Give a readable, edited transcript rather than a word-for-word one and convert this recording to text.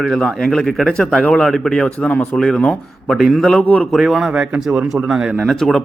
தான் எங்களுக்கு கிடைச்ச தகவல் அடிப்படையாக வச்சு தான் நம்ம சொல்லியிருந்தோம். பட் இந்த அளவுக்கு ஒரு குறைவான வேகன்சி வரும்னு சொல்லிட்டு நாங்கள் நினச்சி கூட.